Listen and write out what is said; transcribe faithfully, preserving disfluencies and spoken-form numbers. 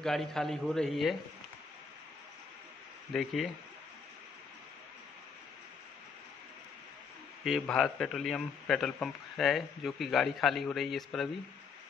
गाड़ी खाली हो रही है। देखिए ये भारत petroleum petrol pump है जो कि गाड़ी खाली हो रही है इस पर अभी।